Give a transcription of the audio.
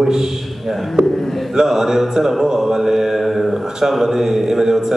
Wish, yeah. לא, אני רוצה לבוא, אבל עכשיו אם אני רוצה.